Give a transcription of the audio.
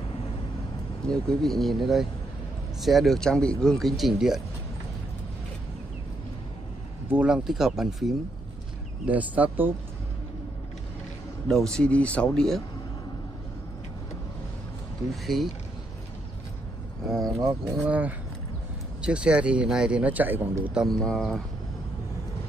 Như quý vị nhìn ở đây, xe được trang bị gương kính chỉnh điện, vô lăng tích hợp bàn phím, đề start stop, đầu CD 6 đĩa, túi khí. Nó cũng chiếc xe thì này thì nó chạy khoảng đủ tầm.